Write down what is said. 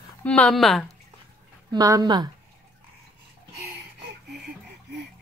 Mama. Mama.